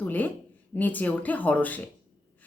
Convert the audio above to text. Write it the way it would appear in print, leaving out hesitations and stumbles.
তুলে নেচে ওঠে হরষে।